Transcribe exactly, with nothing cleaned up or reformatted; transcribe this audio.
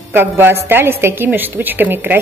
Как бы остались такими штучками красивыми.